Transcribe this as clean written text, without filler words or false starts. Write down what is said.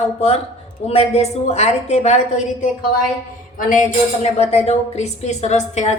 ઉપર ઉમેરી દઈશું. આ રીતે ભાવે તો એ રીતે ખવાય. અને જો તમને બતાવી દઉં, ક્રિસ્પી સરસ થયા.